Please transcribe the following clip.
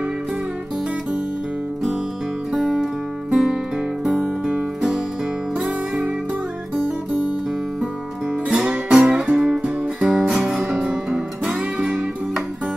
(no speech)